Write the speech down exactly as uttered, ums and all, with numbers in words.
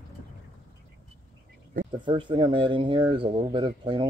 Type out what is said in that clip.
The first thing I'm adding here is a little bit of plain old